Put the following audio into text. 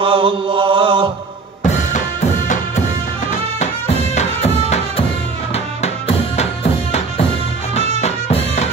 Allah.